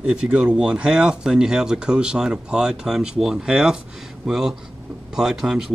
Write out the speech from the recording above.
If you go to 1/2, then you have the cosine of pi times 1/2. Well, pi times